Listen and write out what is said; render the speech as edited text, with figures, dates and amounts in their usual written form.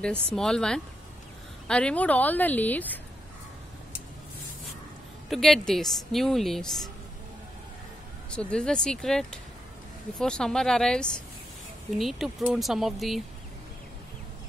This small one. I removed all the leaves to get these new leaves. So this is the secret. Before summer arrives, you need to prune some of the